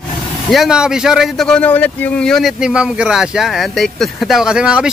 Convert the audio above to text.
Yan mga kabisyo, ready to go na ulit yung unit ni Ma'am Gracia. Ayan, take two na daw kasi mga kabisyo.